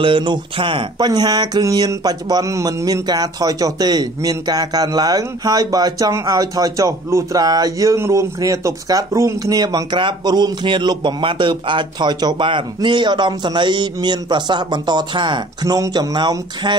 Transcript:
លើនោះថា បញ្ហាគ្រឿងញៀនបច្ចុប្បន្នមិនមានការថយចុះទេ មានការកើនឡើង ហើយបើចង់ឲ្យថយចុះ លុះត្រាយើងរួមគ្នាទប់ស្កាត់ រួមគ្នាបង្ក្រាប រួមគ្នាលុបបំបាត់ ទើបអាចថយចុះបាន។ នាយឧត្តមសេនីយ៍មានប្រសាសន៍បន្តថា ក្នុងចំណោមខេ